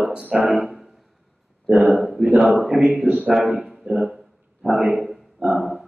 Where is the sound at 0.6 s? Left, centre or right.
Centre.